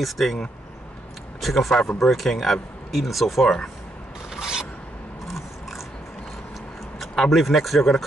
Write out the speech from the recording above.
Tasting chicken fry from Burger King I've eaten so far. I believe next year going to